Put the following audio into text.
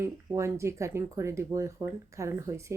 1G cutting করে দিব এখন, কারণ হয়েছে।